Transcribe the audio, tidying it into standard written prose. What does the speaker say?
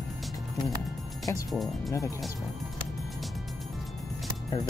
Kakuna, Castform, another Castform.